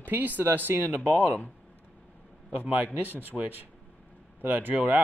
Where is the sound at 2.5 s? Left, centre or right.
Right.